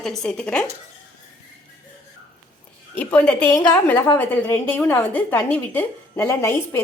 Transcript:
சேர்த்துக்கிறேன். இப்போ இந்த தேங்காய் மிளகாய் வத்தல் ரெண்டையும் நான் வந்து தண்ணி விட்டு நல்லா நைஸ்.